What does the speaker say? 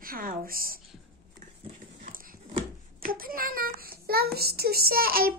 House. Peppa Nana loves to say.